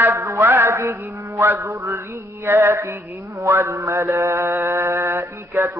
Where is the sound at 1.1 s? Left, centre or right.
Right.